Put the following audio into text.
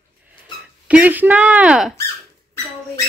Krishna.